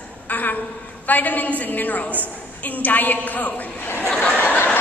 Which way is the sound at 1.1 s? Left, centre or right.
Left.